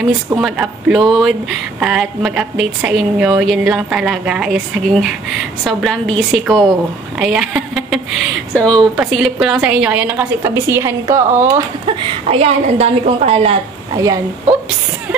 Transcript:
Miss ko mag-upload at mag-update sa inyo. Yun lang talaga is naging sobrang busy ko. Ayan. So, pasilip ko lang sa inyo. Ayan ang kasi kabisihan ko, oh. Ayan, ang dami kong kalat. Ayan. Oops!